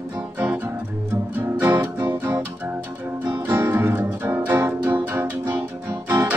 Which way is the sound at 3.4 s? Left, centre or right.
Right.